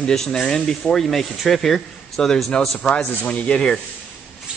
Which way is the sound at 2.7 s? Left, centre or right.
Left.